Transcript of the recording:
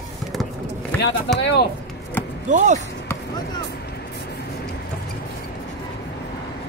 Pinatatlo kayo. Dos!